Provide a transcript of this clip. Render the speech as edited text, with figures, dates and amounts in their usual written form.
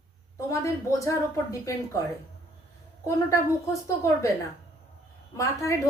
তোমাদের বোঝার ওপর ডিপেন্ড করে। কোনোটা মুখস্থ করবে না, মাথায়।